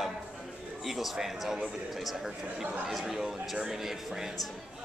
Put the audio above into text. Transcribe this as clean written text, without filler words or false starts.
Eagles fans all over the place. I heard from people in Israel and Germany and France. And